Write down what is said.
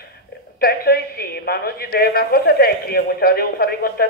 Penso di sì, ma non è una cosa tecnica questa, la devo far ricontattare.